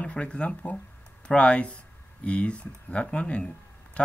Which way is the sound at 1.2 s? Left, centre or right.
Centre.